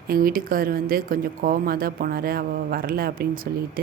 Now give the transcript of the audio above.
எங்கள் வீட்டுக்காரர் வந்து கொஞ்சம் கோவமாக தான் போனார், அவள் வரலை அப்படின்னு சொல்லிட்டு.